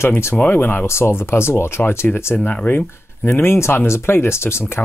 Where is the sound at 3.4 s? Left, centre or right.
Left.